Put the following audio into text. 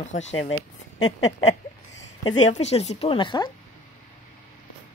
חושבת. איזה יופי של סיפור, נכון?